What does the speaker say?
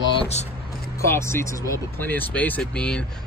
Logs, cloth seats as well, but plenty of space, it being